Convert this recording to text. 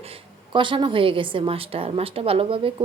কষানো হয়ে গেছে মাছটা। আর মাছটা ভালোভাবে।